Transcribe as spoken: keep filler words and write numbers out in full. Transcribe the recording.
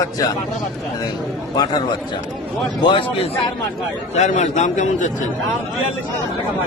বাচ্চা, পাঁঠার বাচ্চা। বয়স কি? চার মাস। দাম কেমন যাচ্ছে?